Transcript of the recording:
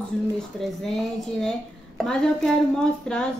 Os meus presentes, né? Mas eu quero mostrar.